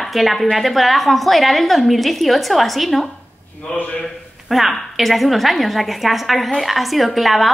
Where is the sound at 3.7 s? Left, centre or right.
Left.